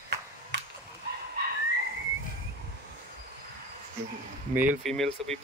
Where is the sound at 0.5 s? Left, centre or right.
Right.